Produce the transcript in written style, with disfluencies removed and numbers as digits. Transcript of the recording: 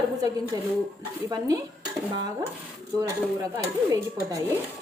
కర్బూజా గింజలు ఇవన్నీ బాగా దూర దూరగా అయితే వేగిపోతాయి.